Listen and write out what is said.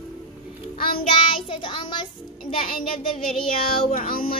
Guys, it's almost the end of the video. We're almost.